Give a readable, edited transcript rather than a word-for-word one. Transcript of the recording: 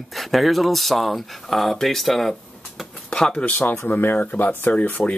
Now here's a little song based on a popular song from America about 30 or 40